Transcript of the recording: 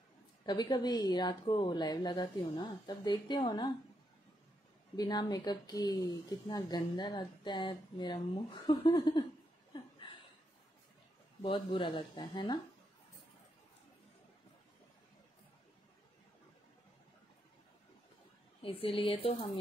कभी कभी रात को लाइव लगाती हूँ ना, तब देखते हो ना बिना मेकअप की कितना गंदा लगता है मेरा मुंह। बहुत बुरा लगता है, है ना? इसीलिए तो हम।